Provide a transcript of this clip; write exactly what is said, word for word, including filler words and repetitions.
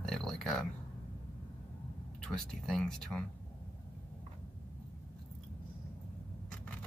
They have like um, twisty things to them.